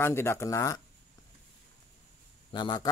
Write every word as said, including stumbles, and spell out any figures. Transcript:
Tidak kena. Nah, maka